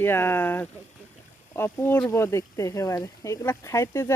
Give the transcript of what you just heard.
আর অপূর্ব দেখতে একেবারে। এগুলা খাইতে।